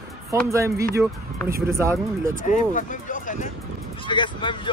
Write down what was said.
von seinem Video. Und ich würde sagen, let's go. Ey, pack mein Video auch rein, ne? Nicht vergessen, mein Video.